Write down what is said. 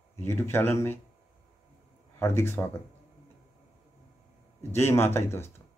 YouTube channel में हार्दिक स्वागत। जय माता दी दोस्तों।